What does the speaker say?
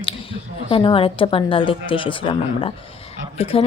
এখানেও আরেকটা পান্ডাল দেখতে এসেছিলাম আমরা। এখানে।